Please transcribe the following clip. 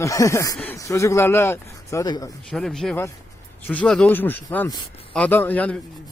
Çocuklarla zaten şöyle bir şey var. Çocuklar doluşmuş lan. Adam yani.